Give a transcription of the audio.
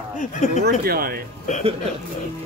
We're working on it.